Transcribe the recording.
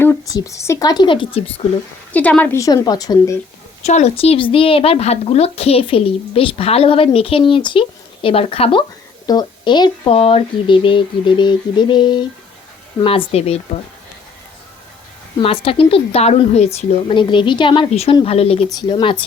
আলুর চিপস, সে কাঠি কাঠি চিপসগুলো, যেটা আমার ভীষণ পছন্দের। চলো চিপস দিয়ে এবার ভাতগুলো খেয়ে ফেলি। বেশ ভালোভাবে মেখে নিয়েছি, এবার খাবো। তো এরপর কি দেবে কি দেবে কি দেবে, মাছ দেবে। এরপর মাছটা কিন্তু দারুণ হয়েছিল, মানে গ্রেভিটা আমার ভীষণ ভালো লেগেছিলো মাছ।